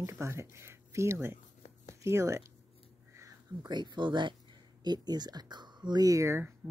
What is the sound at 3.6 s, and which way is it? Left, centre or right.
Speech, right.